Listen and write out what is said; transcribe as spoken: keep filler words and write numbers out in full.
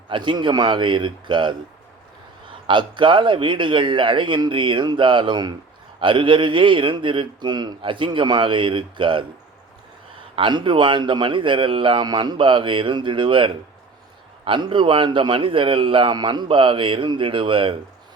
அசிங்கமாக இருக்காது. அக்கால வீடுகள் அழகின்றி இருந்தாலும் அருகருகே இருந்திருக்கும், அசிங்கமாக இருக்காது. அன்று வாழ்ந்த மனிதரெல்லாம் அன்பாக இருந்திடுவர். அன்று வாழ்ந்த மனிதரெல்லாம் அன்பாக இருந்திடுவர்.